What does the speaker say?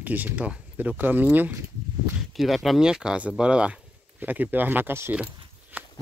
Aqui, gente, ó, pelo caminho que vai pra minha casa. Bora lá. Aqui pela macaxeira.